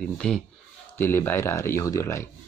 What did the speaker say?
दिन्थे। त्यसले बाहिर आएर यहुदीहरूलाई।